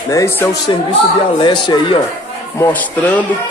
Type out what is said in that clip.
Né? Isso é o serviço de Alessia aí, ó, mostrando.